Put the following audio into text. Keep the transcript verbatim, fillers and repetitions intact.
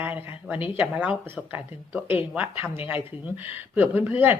นะคะ วันนี้จะมาเล่าประสบการณ์ถึงตัวเองว่าทำยังไงถึงเผื่อเพื่อน